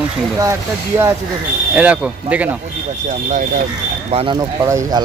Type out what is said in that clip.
সুন্দর। এটা একটা দিয়া আছে দেখুন। এ দেখো, দেখে নাও। প্রদীপ আছে, আমরা এটা বানানো করাই।